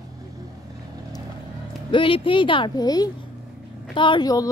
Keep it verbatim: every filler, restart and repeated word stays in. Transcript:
Böyle peyderpey dar yollar.